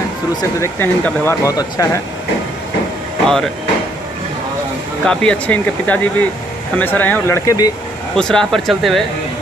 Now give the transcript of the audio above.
शुरू से तो देखते हैं इनका व्यवहार बहुत अच्छा है और काफ़ी अच्छे इनके पिताजी भी हमेशा रहे हैं और लड़के भी उस राह पर चलते हुए।